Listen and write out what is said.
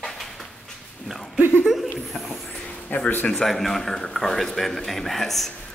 No. No. Ever since I've known her, her car has been a mess.